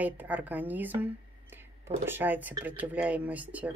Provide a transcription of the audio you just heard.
Организм, повышает сопротивляемость.